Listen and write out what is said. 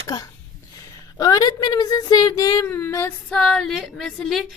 Öğretmenimizin sevdiği meseli.